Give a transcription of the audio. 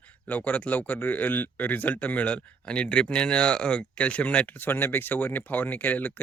लवकरात लवकर रिझल्ट मिळेल. आणि ड्रिपने कॅल्शियम नायट्रेट सोडण्यापेक्षा वरनी फवारणी केलेलं.